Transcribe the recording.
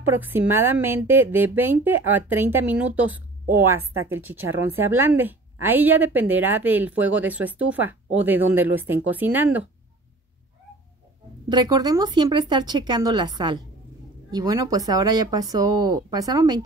Aproximadamente de 20 a 30 minutos o hasta que el chicharrón se ablande. Ahí ya dependerá del fuego de su estufa o de donde lo estén cocinando. Recordemos siempre estar checando la sal. Y bueno, pues ahora ya pasaron 20